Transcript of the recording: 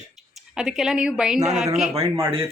ಅದಕ್ಕೆಲ್ಲ ನೀವು ಬೈಂಡ್ ನಾನು ಅದನ್ನೆಲ್ಲ ಬೈಂಡ್ ಮಾಡಿ.